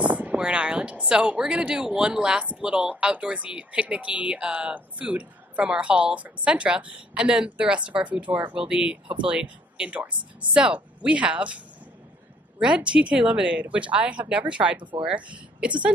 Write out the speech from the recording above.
We're in Ireland, so we're gonna do one last little outdoorsy picnicky food from our haul from Centra, and then the rest of our food tour will be hopefully indoors. So we have red TK lemonade, which I have never tried before. It's essentially